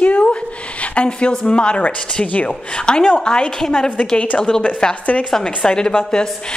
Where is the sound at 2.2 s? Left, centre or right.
Left.